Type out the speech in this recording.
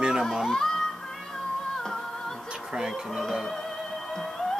Minimum. It's cranking it up.